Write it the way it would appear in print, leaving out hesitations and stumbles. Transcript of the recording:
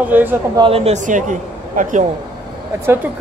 Vez eu comprar uma lembrancinha aqui. Aqui um. É de Santo.